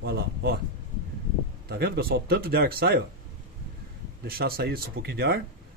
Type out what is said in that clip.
Olha lá, ó. Tá vendo, pessoal? Tanto de ar que sai, ó. Deixar sair esse pouquinho de ar.